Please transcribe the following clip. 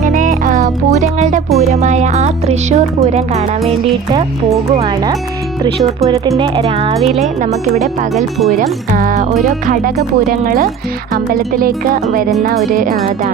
അങ്ങനെ പൂരങ്ങളുടെ പൂരമായ ആ തൃശ്ശൂർ പൂരം കാണാൻ വേണ്ടിയിട്ട് പോകുവാണ്. തൃശ്ശൂർ പൂരത്തിന്റെ രാവിലെ നമുക്കിവിടെ പകൽ പൂരം, ഓരോ ഘടകപൂരങ്ങൾ അമ്പലത്തിലേക്ക് വരുന്ന ഒരു ഇതാണ്.